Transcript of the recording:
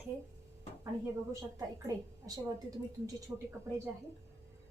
इथे आणि हे बघू शकता इकडे असे वरती तुम्ही तुमचे छोटे कपडे जे आहेत.